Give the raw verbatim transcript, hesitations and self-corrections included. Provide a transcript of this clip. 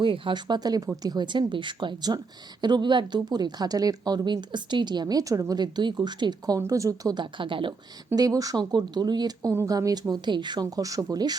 হয়ে হাসপাতালে ভর্তি হয়েছেন বেশ কয়েকজন। রবিবার দুপুরে ঘাটালের অরবিন্দ স্টেডিয়ামে তৃণমূলের দুই গোষ্ঠীর খণ্ডযুদ্ধ দেখা গেল। দেবশঙ্কর দলুইয়ের অনুগামীর মধ্যেই সংঘর্ষ বলে।